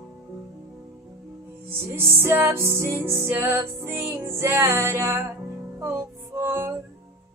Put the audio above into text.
Is the substance of things that I hope for.